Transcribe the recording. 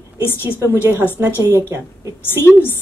इस चीज पे मुझे हंसना चाहिए क्या? It seems.